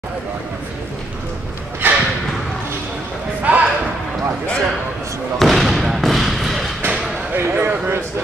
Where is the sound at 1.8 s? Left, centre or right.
Right.